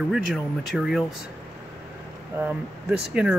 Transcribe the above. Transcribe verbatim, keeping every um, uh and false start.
Original materials. Um, this inner